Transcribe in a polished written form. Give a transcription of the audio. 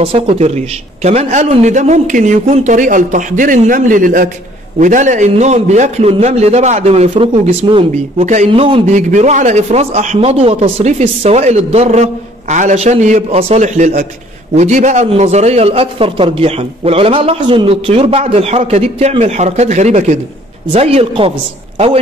تساقط الريش. كمان قالوا ان ده ممكن يكون طريقة لتحضير النمل للأكل، وده لأنهم بياكلوا النمل ده بعد ما يفركوا جسمهم بيه، وكأنهم بيجبروه على إفراز أحماضه وتصريف السوائل الضارة علشان يبقى صالح للأكل. ودي بقى النظرية الأكثر ترجيحا. والعلماء لاحظوا إن الطيور بعد الحركة دي بتعمل حركات غريبة كده زي القفز أو.